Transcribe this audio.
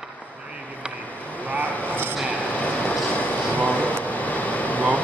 Now you give me rock sand. Move over. Move over.